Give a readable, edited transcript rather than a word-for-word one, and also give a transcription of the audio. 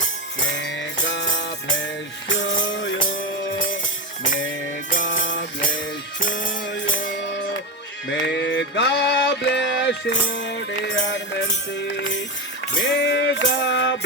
May God bless you. May God bless you. May God bless you, dear Mercy. May God.